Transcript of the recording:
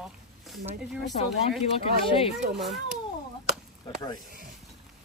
If you were still wonky looking shape. That's right.